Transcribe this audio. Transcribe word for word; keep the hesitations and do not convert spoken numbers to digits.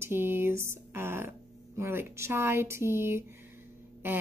Teas, uh, more like chai tea.